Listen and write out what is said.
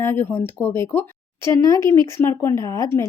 ಹೊಂದ್ಕೋಬೇಕು. ಚೆನ್ನಾಗಿ ಮಿಕ್ಸ್ ಮಾಡ್ಕೊಂಡು ಆದಮೇಲೆ.